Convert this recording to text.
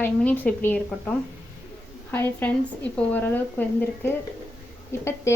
5 minutes இப்படி இருக்கட்டும். Hi friends, இப்போ ஓரளவுக்கு வெந்திருக்கு. இப்போ.